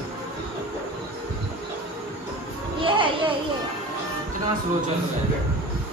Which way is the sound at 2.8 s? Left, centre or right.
Centre.